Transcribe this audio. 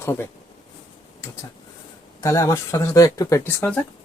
হবে। আচ্ছা, তাহলে আমার সাথে সাথে একটু প্র্যাকটিস করা যাক।